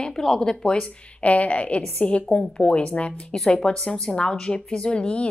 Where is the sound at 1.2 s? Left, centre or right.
Left.